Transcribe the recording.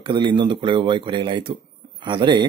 ಪಕ್ಕದಲ್ಲಿ ಇನ್ನೊಂದು ಕೊಳವೆ ಬಾವಿ ಕೊರೆಯಲಾಯಿತು. ಆದರೆ.